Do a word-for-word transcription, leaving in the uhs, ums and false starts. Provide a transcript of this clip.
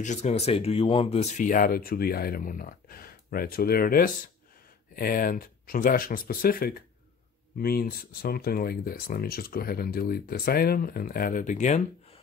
Just gonna say, do you want this fee added to the item or not? Right, so there it is. And transaction specific means something like this. Let me just go ahead and delete this item and add it again.